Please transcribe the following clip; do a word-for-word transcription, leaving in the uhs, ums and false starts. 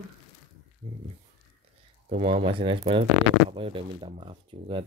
Hmm. Tuh mau masih nangis, padahal tadi papa udah minta maaf juga.